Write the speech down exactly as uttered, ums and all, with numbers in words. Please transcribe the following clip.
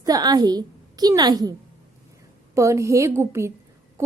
आहे की नाही. पण हे गुपित.